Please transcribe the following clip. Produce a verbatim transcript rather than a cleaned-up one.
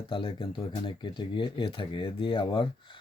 তাহলে কিন্তু এখানে কেটে গিয়ে এ থাকে, এ দিয়ে আবার।